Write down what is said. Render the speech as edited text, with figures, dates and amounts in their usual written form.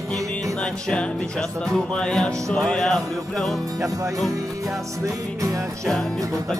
Ночами, часто думая, что я влюблен. Я твоими ясными очами был так.